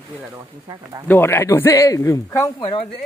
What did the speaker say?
Kia là đo chính xác là 3. Đồ này đồ dễ. Không, không phải đo dễ.